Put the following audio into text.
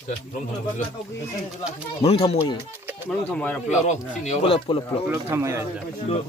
ꯃꯅꯨꯡ ꯊꯝꯃꯣꯌꯦ꯫ ꯃꯅꯨꯡ ꯊꯝꯃꯣ ꯍꯥꯏꯔꯣ? ꯄꯨꯂꯞ? ꯄꯨꯂꯞ, ꯄꯨꯂꯞ, ꯄꯨꯂꯞ꯫ ꯄꯨꯂꯞ ꯊꯝꯃꯣ ꯌꯥꯏ꯫